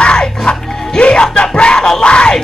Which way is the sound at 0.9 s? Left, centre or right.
Left.